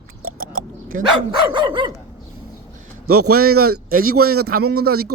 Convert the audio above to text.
괜찮아. 너 고양이가, 애기 고양이가 다 먹는다, 니 거.